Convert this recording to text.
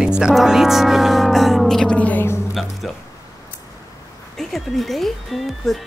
Niet. Nou, dan niet. Ik heb een idee. Nou, vertel. Ik heb een idee hoe we